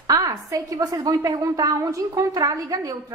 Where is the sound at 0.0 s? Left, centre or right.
Right.